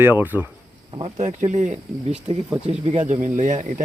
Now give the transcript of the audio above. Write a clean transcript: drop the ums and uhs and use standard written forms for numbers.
লইয়া করছো? আমার তো অ্যাকচুয়ালি 20 থেকে 25 বিঘা জমিন লইয়া এটা।